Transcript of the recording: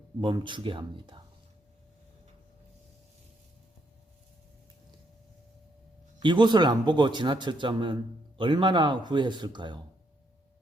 멈추게 합니다. 이곳을 안 보고 지나쳤다면 얼마나 후회했을까요?